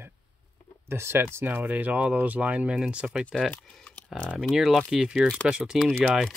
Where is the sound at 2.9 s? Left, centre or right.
Centre.